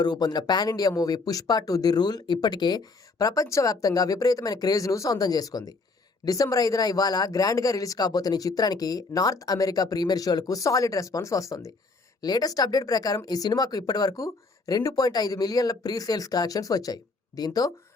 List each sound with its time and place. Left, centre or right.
0.0 s speech: left